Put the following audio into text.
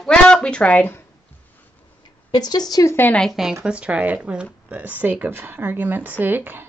Well, we tried. It's just too thin, I think. Let's try it for the sake of argument's sake.